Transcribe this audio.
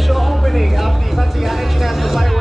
Opening of the Pattaya International Fireworks.